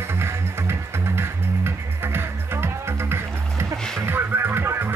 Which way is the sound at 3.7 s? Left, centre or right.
Centre.